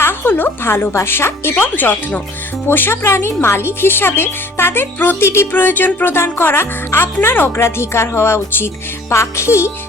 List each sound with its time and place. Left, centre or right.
0.0 s speech: left
0.9 s music: left